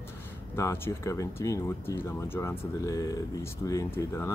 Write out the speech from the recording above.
Da circa 20 minuti la maggioranza degli studenti della